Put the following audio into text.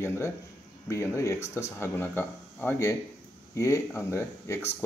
ಅಂದರೆ ಎಕ್ಸ್ದ ಸಹಗುಣಕ, ಹಾಗೆ ಎ ಅಂದರೆ ಎಕ್ಸ್.